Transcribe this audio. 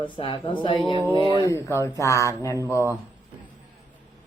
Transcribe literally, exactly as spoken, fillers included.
สากเขาใส่หยังแหน่ โอ้ยเขาสากนั่นบ่